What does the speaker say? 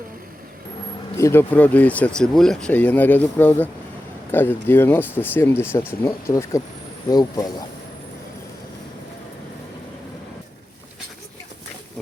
І допродується цибуля, ще є наряду, правда. Кажуть, 90-70, ну трошки впала.